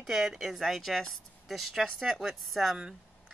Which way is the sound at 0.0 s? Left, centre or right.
Centre.